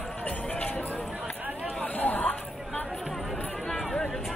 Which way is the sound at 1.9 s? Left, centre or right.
Left.